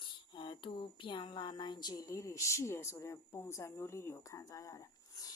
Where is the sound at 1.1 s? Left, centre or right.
Left.